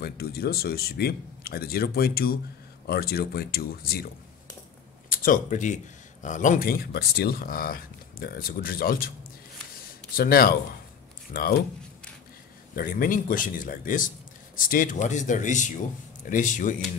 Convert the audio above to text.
0.20, so it should be either 0.2 or 0.20. So pretty long thing, but still it's a good result. So now the remaining question is like this. State what is the ratio in